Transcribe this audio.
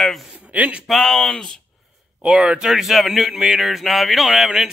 Inch pounds or 37 Newton meters. Now, if you don't have an inch